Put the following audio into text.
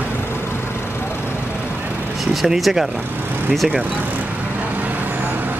शीशा नीचे करना, नीचे कर।